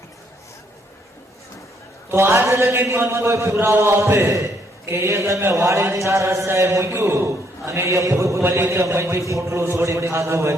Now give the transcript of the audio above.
તો આજ લગીન મને કોઈ પુરાવો આપે કે એ તમે વાળી ચાર રસ્તાએ મૂક્યું અને એ ભૂત પલીતે મયથી પોટલું છોડી ખાધું હોય.